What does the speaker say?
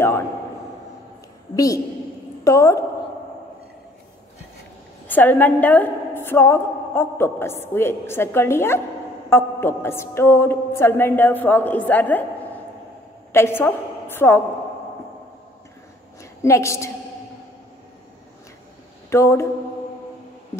B. Toad, salamander, frog, octopus. We circle here octopus. Toad, salamander, frog is are the types of frog. Next, toad.